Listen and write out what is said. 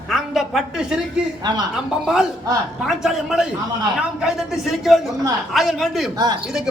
அந்த பட்டு சிரிக்கு நம்பம்மாள் பாஞ்சாலி அம்மனை நாம் கைதட்டி சிரிக்க வேண்டும். ஆக வேண்டும். இதுக்கு.